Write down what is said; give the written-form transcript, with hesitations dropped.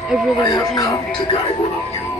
I really want him. To guide one of you.